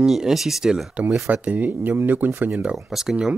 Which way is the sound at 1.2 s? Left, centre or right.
Right.